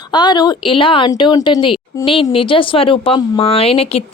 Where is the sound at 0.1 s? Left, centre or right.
Centre.